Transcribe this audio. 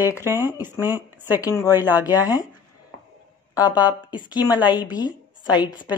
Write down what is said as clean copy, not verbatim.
देख रहे हैं इसमें सेकंड बॉईल आ गया है। अब आप इसकी मलाई भी साइड्स पे।